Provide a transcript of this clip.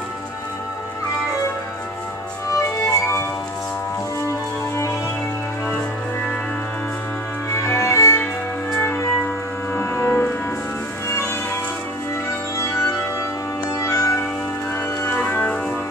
(no speech)